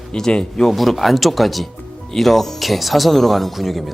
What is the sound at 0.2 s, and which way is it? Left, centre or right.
Speech, centre.